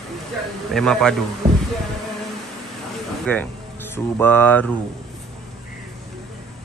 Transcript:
Memang padu. Okay, Subaru.